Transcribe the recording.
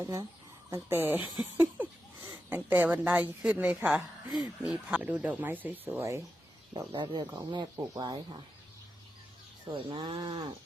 นะตั้งแต่บันไดขึ้นเลยค่ะ มีผักมาดูดอกไม้สวยๆ ดอกดาวเรืองของแม่ปลูกไว้ค่ะ สวยมาก